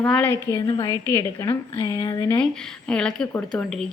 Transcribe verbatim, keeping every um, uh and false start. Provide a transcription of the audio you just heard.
സവാളയൊക്കെ ഒന്ന് വഴറ്റിയെടുക്കണം. അതിനായി ഇളക്കി കൊടുത്തുകൊണ്ടിരിക്കും.